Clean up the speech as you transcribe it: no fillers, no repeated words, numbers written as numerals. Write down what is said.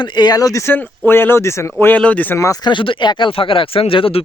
এই আলো দিছেন, ওই আলো দিছেন, ওই আলো দিছেন, মাঝখানে শুধু এক আল ফাঁকা রাখছেন, যেহেতু দুই।